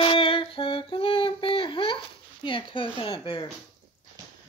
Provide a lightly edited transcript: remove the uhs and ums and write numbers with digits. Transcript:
Coconut Bear, huh? Yeah, Coconut Bear.